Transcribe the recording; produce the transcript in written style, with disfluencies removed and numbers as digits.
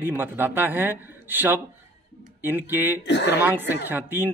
भी मतदाता हैं सब इनके क्रमांक संख्या 3।